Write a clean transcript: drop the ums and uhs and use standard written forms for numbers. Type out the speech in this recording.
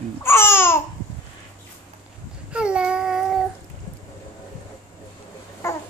Hello.